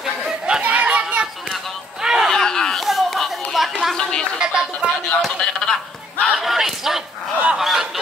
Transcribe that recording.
Langsung saja ke tengah. Ada bola.